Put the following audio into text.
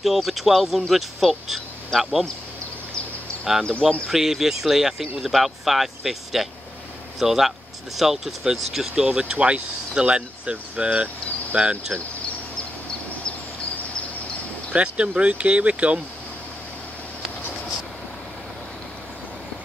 Over 1200 foot, that one, and the one previously I think was about 550. So that the Saltersford's just over twice the length of Burnton. Preston Brook, here we come.